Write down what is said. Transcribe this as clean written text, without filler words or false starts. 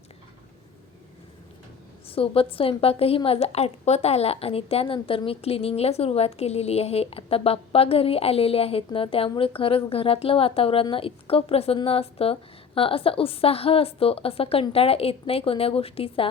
सोबत स्वयंपाकही माझा आटपत आला आणि त्यानंतर मी क्लिनिंगला सुरुवात केलेली आहे. आता बाप्पा घरी आलेले आहेत ना, त्यामुळे खरंच घरातलं वातावरण इतकं प्रसन्न असतं, असा उत्साह असतो, असा कंटाळा येत नाही कोण्या गोष्टीचा.